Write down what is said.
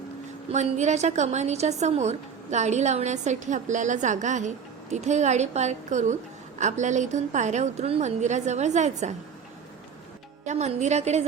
मंदिराच्या कमानीच्या समोर गाडी लावण्यासाठी आपल्याला जागा आहे. तिथे गाडी पार्क करून आपल्याला इथून पायऱ्या उतरून मंदिराजवळ जायचं आहे. या मंदिराकडे.